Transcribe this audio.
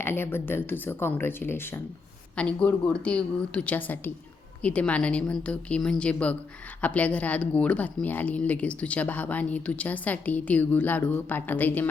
आल्याबद्दल तुझं कॉंग्रॅच्युलेशन आणि गोड गोड तिळगुळ तुझ्यासाठी. इथे माननी म्हणतो की म्हणजे बघ, आपल्या घरात गोड बातमी आली, लगेच तुझ्या भावाने तुझ्यासाठी तिळगुळ लाडू पाठवले. आता इथे.